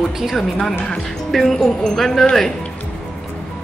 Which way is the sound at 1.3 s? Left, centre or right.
Centre.